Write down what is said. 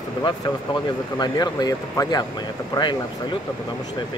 20, она вполне закономерна, и это понятно, это правильно абсолютно, потому что это